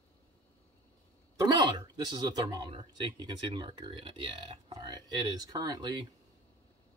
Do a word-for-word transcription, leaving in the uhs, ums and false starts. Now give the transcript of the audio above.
Thermometer. This is a thermometer. See, you can see the mercury in it. Yeah. All right. It is currently